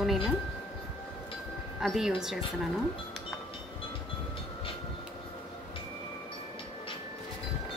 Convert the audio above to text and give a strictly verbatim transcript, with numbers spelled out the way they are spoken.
నేను అది యూజ్ చేస్తున్నాను.